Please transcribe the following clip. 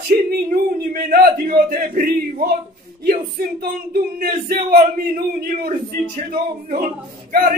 Ce minuni menadio de brivot! Eu sunt un Dumnezeu al minunilor, zice Domnul, care